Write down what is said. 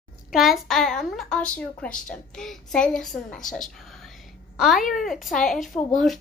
Guys, I'm going to ask you a question. Say this in the message. Are you excited for World